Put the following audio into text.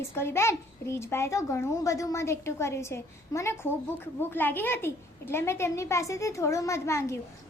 ખિસકોલી બેન, રીંછભાઈએ તો ઘણું બધું મધ એકઠું કર્યું છે. મને ખૂબ ભૂખ લાગી હતી એટલે મેં તેમની પાસેથી થોડું મધ માંગ્યું.